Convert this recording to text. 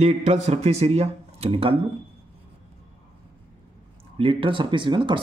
Lateral surface area तो निकाल लो, lateral surface area कर।